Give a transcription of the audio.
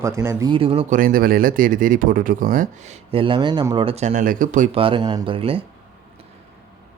பார்த்திங்கன்னா வீடுகளும் குறைந்த விலையில் தேடி தேடி போட்டுட்ருக்கோங்க. இது எல்லாமே நம்மளோட சேனலுக்கு போய் பாருங்கள் நண்பர்களே.